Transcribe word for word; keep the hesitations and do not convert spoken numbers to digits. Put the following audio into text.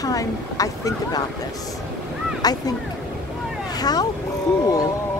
Time I think about this, I think, how cool.